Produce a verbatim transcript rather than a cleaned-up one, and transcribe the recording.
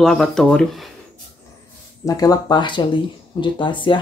Lavatório, naquela parte ali onde tá esse